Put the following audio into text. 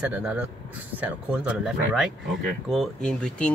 Set another set of cones on the left and right. Okay. Go in between.